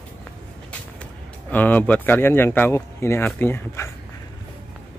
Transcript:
Buat kalian yang tahu ini artinya apa?